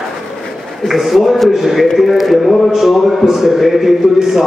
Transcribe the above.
Za svoje preživetje je moral človek poskrbeti tudi sam.